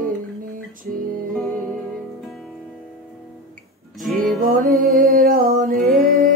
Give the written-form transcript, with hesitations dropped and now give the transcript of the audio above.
নিচে। জীবনের অনেক।